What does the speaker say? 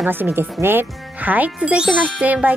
楽しみですね。はい、続いての出演媒